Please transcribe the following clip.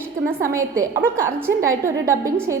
സമയത്ത് അവൾക്ക് അർജന്റായിട്ട് ഒരു ഡബ്ബിംഗ് ചെയ്ത്.